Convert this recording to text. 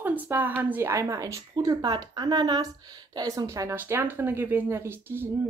Und zwar haben sie einmal ein Sprudelbad Ananas. Da ist so ein kleiner Stern drin gewesen, der riecht